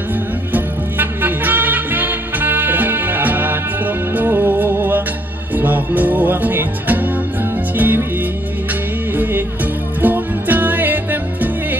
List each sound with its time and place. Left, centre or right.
0.5 s music: right
9.1 s music: right